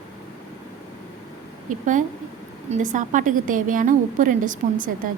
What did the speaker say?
இப்போ இந்த சாப்பாட்டுக்கு தேவையான உப்பு 2 ஸ்பூன் சேர்த்தாச்சு.